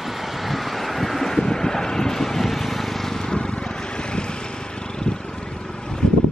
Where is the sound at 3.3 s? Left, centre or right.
Left.